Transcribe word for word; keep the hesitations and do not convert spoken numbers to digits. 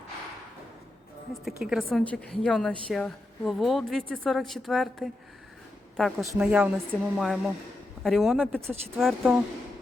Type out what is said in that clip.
Ось такий красунчик. Є у нас ще Ловол двісті сорок чотири. Також в наявності ми маємо Аріона п'ятсот чотири.